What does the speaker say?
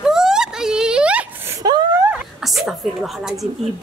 Astagfirullahaladzim, Ibu.